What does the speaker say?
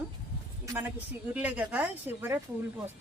మనకి సిగుర్లే కదా, చివరే పూలు పోస్తాయి.